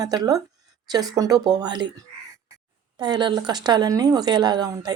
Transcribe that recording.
మెథడ్లో చేసుకుంటూ పోవాలి. టైలర్ల కష్టాలన్నీ ఒకేలాగా ఉంటాయి.